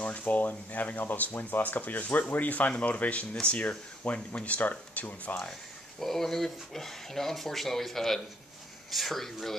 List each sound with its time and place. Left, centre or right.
0.0 s speech: left
5.9 s speech: centre